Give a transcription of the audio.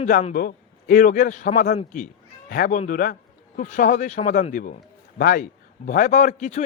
জানবো এই রোগের সমাধান কি। হ্যাঁ বন্ধুরা, খুব সহজেই সমাধান দিব। ভাই, ভয় পাওয়ার কিছু।